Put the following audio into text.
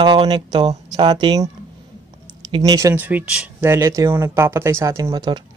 Nakakonect to sa ating ignition switch dahil ito yung nagpapatay sa ating motor.